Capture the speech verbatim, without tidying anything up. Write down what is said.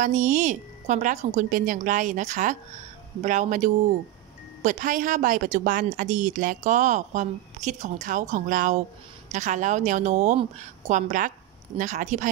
ตอนนี้ความรักของคุณเป็นอย่างไรนะคะ เรามาดูเปิดไพ่ห้าใบปัจจุบันอดีตและก็ความคิดของเขาของเรานะคะ แล้วแนวโน้มความรักนะคะที่ไพ่